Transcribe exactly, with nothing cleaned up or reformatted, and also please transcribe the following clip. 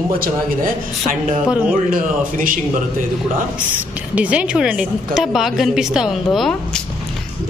ತುಂಬಾ ಚೆನ್ನಾಗಿದೆ and gold finishing ಬರುತ್ತೆ ಇದು ಕೂಡ. డిజైన్ చూడండి ఎంత బాగా కనిపిస్తా ఉందో.